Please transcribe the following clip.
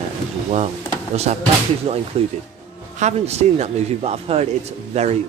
As well. We also have Batteries Not Included. Haven't seen that movie, but I've heard it's very,